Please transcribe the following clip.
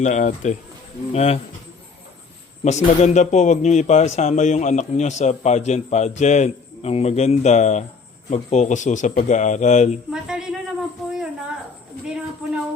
Ate. Ha? Mas maganda po, wag niyo ipasama yung anak niyo sa pageant-pageant. Ang maganda, mag-focus ho sa pag-aaral. Matalino naman po yun. Ah. Hindi naman po na.